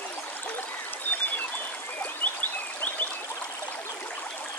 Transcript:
(no speech)